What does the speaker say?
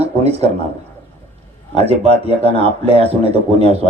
कोणीच करणार नाही. अजिबात एकानं आपले असू नाही तर कोणी असो.